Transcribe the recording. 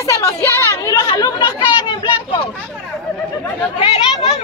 Se los llevan y los alumnos quedan en blanco. Queremos.